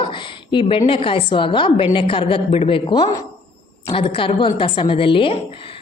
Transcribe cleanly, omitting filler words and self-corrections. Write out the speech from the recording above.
ಈ ಬೆಣ್ಣೆ ಕಾಯಿಸುವಾಗ ಬೆಣ್ಣೆ ಕರ್ಗಕ್ಕೆ ಬಿಡಬೇಕು. ಅದು ಕರಗುವಂಥ ಸಮಯದಲ್ಲಿ.